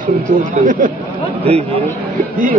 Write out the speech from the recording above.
देखिए।